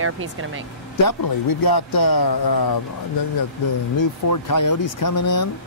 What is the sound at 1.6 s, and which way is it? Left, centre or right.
Speech, left.